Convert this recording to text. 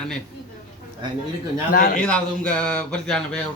இருக்கு. ஏதாவது உங்க பரிச்சான.